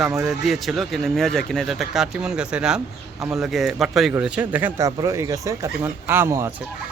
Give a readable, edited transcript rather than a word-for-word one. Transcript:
আমাদের দিয়েছিল, কিন্তু মিয়াজাকি না, এটা একটা কাটিমন গাছের আম আমার লগে বাটপারি করেছে। দেখেন, তারপরেও এই গাছে কাটিমন আমও আছে।